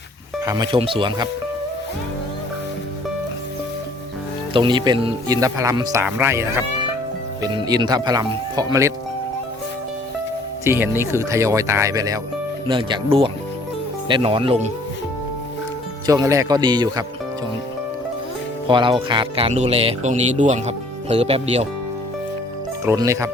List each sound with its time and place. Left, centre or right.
0.4 s speech: centre
4.5 s speech: centre
10.6 s speech: centre
16.0 s speech: centre
18.7 s speech: centre
22.9 s speech: centre